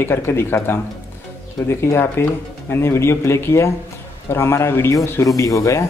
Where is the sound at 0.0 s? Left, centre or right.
Left.